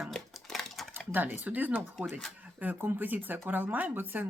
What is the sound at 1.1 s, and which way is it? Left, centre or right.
Speech, right.